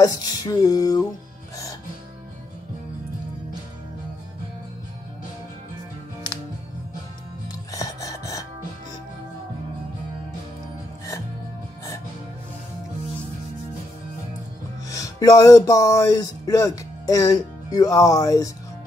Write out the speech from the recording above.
That's true. Lullabies look in your eyes.